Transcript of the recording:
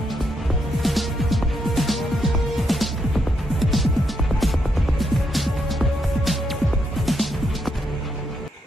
(no speech)